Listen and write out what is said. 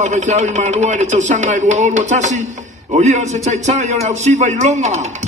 Faifeau i Malua i le tausaga e 2021, o ia o se taitai o le ausiva iloga.